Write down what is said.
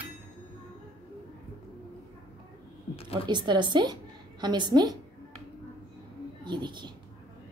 और इस तरह से हम इसमें ये देखिए।